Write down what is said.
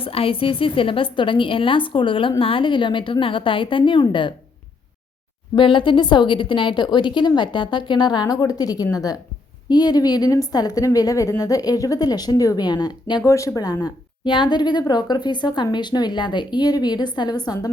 ICSE syllabus തുടങ്ങി എല്ലാ സ്കൂളുകളും 4 കിലോമീറ്ററിനകത്തായി തന്നെയുണ്ട്. വെള്ളത്തിന്റെ സൗകര്യത്തിനായിട്ട് ഒരിക്കലും വറ്റാത്ത കിണറാണ് കൊടുത്തിരിക്കുന്നത്. ഈ ഒരു വീടിനും സ്ഥലത്തിനും വില വരുന്നത് 70 ലക്ഷം രൂപയാണ്. നെഗോഷ്യബിൾ ആണ്. യാതൊരുവിധ ബ്രോക്കർ ഫീസോ കമ്മീഷനോ ഇല്ലാതെ ഈ ഒരു വീട് സ്ഥലവും സ്വന്തം.